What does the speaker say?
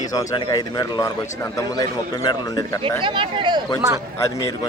ఈ సంవత్సరానికి 5 మీటర్ల లోనికి వచ్చింది. అంతకుముందు అయితే 30 మీటర్లు ఉండేది కట్ట. కొంచెం అది మీరు.